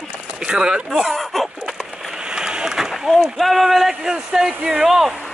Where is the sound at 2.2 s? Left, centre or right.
Centre.